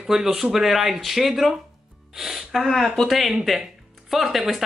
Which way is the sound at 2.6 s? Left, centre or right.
Centre.